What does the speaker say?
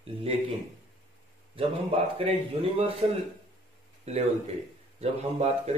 लेकिन जब हम बात करें यूनिवर्सल लेवल पे, जब हम बात करें।